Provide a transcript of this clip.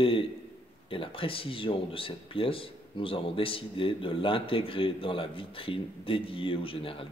Et la précision de cette pièce, nous avons décidé de l'intégrer dans la vitrine dédiée au général.